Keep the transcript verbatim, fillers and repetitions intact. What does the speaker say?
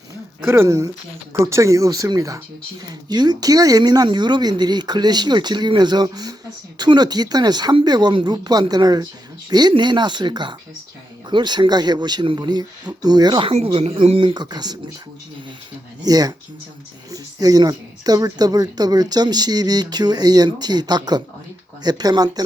그런 걱정이 없습니다. 유- 귀가 예민한 유럽인들이 클래식을 즐기면서 튜너 뒷단에 삼백 옴 루프 안테나를 왜 내놨을까? 그걸 생각해 보시는 분이 의외로 한국은 없는 것 같습니다. 예. 여기는 더블유더블유더블유 점 씨비큐에이엔티 닷컴 에프엠 안테나.